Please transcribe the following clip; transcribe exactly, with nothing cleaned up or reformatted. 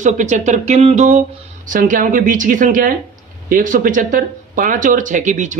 सौ पचहत्तर किन दो संख्याओं के बीच की संख्या है? एक सौ पचहत्तर पांच और छह के बीच।